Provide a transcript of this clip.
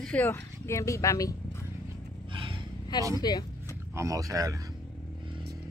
Feel getting beat by me? How does it feel? Almost had it.